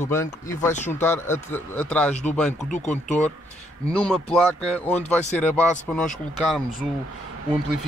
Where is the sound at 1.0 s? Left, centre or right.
Centre.